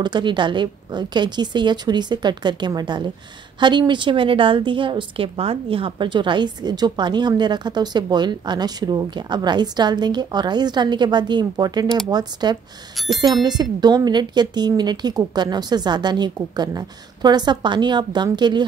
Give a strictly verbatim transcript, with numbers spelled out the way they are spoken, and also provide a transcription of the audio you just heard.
कर ही डालें, कैंची से या छुरी से कट करके मत डालें। हरी मिर्ची मैंने डाल दी है। उसके बाद यहाँ पर जो राइस, जो पानी हमने रखा था उसे बॉईल आना शुरू हो गया। अब राइस डाल देंगे और राइस डालने के बाद ये इंपॉर्टेंट है बहुत स्टेप, इसे हमने सिर्फ दो मिनट या तीन मिनट ही कुक करना है, उससे ज़्यादा नहीं कुक करना है। थोड़ा सा पानी आप दम के लिए।